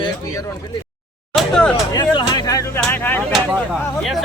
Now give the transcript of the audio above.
160 રૂપિયા, 60 રૂપિયા.